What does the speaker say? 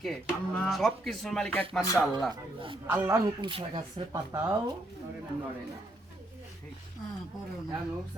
কে? সব কিছুর মালিক একমাত্র আল্লাহ। আল্লাহর হুকুম ছাড়া গাছের পাতাও নড়ে না।